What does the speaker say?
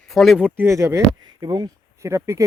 ফলে ভর্তি হয়ে যাবে এবং সেটা পেকে।